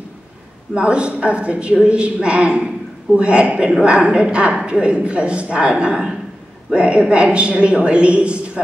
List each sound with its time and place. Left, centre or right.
0.7 s a man's voice: right